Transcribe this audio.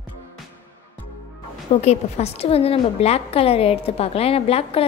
Okay, இப்போ first வந்து நம்ம பிளாக் கலர் எடுத்து பார்க்கலாம். ஏன்னா பிளாக் கலர்